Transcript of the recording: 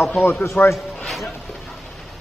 I'll pull it this way. Yep.